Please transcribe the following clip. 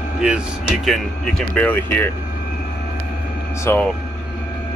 Is you can barely hear it. So.